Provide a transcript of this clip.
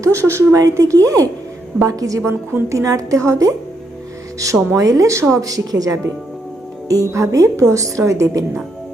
তো শ্বশুরবাড়িতে গিয়ে বাকি জীবন খুন্তি নাড়তে হবে, সময় এলে সব শিখে যাবে। এইভাবে প্রশ্রয় দেবেন না।